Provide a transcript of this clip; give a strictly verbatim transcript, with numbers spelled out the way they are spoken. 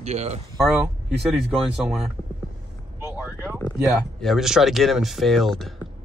Yeah. Tomorrow, he said he's going somewhere. Will Argo? Yeah. Yeah, we just tried to get him and failed.